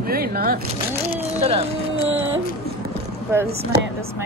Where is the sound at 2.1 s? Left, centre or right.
Right.